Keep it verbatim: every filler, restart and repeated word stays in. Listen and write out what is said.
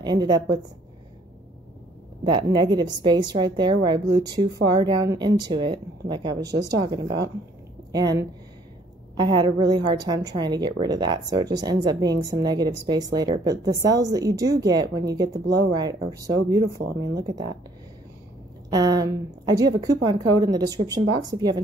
I ended up with that negative space right there where I blew too far down into it, like I was just talking about. And I had a really hard time trying to get rid of that. So it just ends up being some negative space later. But the cells that you do get when you get the blow right are so beautiful. I mean, look at that. Um, I do have a coupon code in the description box if you haven't.